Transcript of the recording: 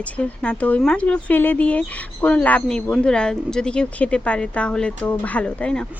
না তো ওই মাছগুলো ফেলে দিয়ে কোনো লাভ নেই বন্ধুরা, যদি কেউ খেতে পারে তাহলে তো ভালো, তাই না?